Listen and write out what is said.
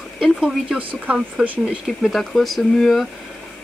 Infovideos zu Kampffischen. Ich gebe mir da größte Mühe.